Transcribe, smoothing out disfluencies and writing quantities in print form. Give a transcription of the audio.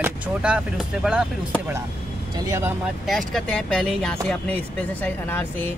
पहले छोटा, फिर उससे बड़ा, फिर उससे बड़ा। चलिए अब हम टेस्ट करते हैं पहले यहाँ से अपने स्पेशल साइज अनार से।